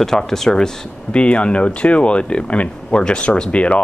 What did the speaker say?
Talk to service B on node 2, well, I mean, or just service B at all.